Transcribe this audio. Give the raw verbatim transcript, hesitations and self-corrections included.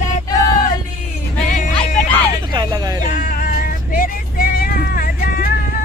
टोली में। तो क्या लगाए रहे? फिर से आजा।